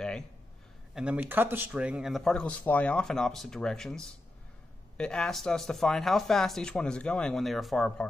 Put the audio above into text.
And then we cut the string and the particles fly off in opposite directions. It asked us to find how fast each one is going when they are far apart.